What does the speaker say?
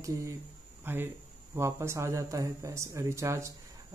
कि भाई वापस आ जाता है पैसा, रिचार्ज।